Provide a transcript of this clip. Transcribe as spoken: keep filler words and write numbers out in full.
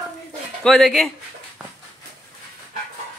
কই দেখি।